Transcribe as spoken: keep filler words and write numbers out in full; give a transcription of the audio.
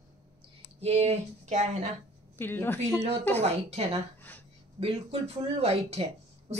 ये क्या है ना, पिल्लो पिल्लो तो वाइट है ना, बिल्कुल फुल वाइट है।